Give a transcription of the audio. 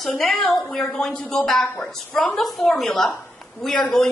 So now we are going to go backwards. From the formula, we are going